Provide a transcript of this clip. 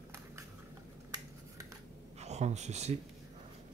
Prendre ceci.